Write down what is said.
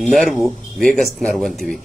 ನರ್ವು Vegas nerve ಅಂತೀವಿ.